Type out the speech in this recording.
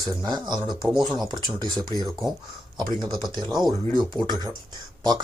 என்ன, அதனோட promotion opportunities எப்படி இருக்கும் அப்படிங்கிறத பற்றியெல்லாம் ஒரு வீடியோ போட்டிருக்கிறேன். பார்க்க.